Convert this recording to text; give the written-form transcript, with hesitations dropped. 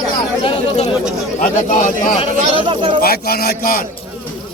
Icon, icon.